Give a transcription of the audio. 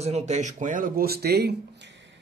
Fazendo um teste com ela, gostei.